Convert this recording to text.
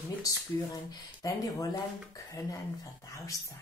Mitspüren, denn die Rollen können vertauscht sein.